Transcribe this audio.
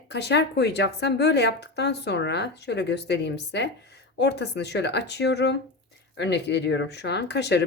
Kaşar koyacaksam böyle yaptıktan sonra şöyle göstereyim size. Ortasını şöyle açıyorum. Örnek veriyorum şu an. Kaşarı.